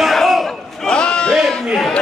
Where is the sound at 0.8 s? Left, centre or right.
Centre.